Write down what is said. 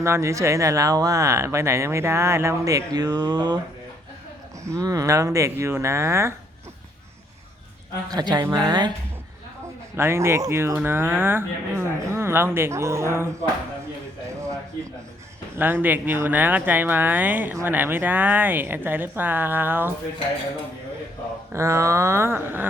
นอนเฉยๆนะเราอะไปไหนยังไม่ได้เรายังเด็กอยู่ เรายังเด็กอยู่นะ เข้าใจไหม เรายังเด็กอยู่นะ เรายังเด็กอยู่ เรายังเด็กอยู่นะเข้าใจไหมมาไหนไม่ได้เข้าใจหรือเปล่า อ๋อ